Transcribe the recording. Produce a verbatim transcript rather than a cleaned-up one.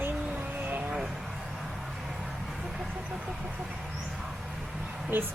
สิ้นแล้ว มี